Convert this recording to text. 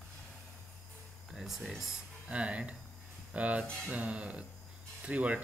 And three.